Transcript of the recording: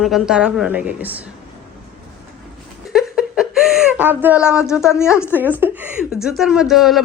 কারণ তাড়াহুড়া লেগে গেছে। আব্দুল আমার জুতা নিয়ে আসতে গেছে, জুতার মধ্যে হলো।